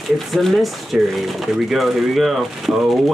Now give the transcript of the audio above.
It's a mystery. Here we go, here we go. Oh.